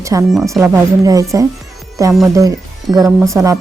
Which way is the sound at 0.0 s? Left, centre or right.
Centre.